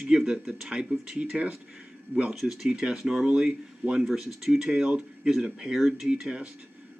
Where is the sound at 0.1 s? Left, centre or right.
Centre.